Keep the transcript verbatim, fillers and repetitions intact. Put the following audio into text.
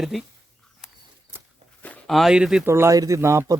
ആയിരത്തി തൊള്ളായിരത്തി നാൽപ്പത്തി.